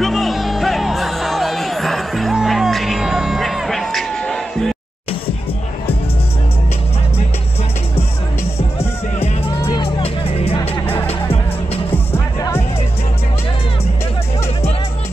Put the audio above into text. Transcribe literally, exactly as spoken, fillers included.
Come on, hey.